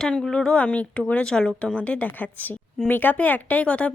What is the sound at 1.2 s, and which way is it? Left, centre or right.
Speech, centre.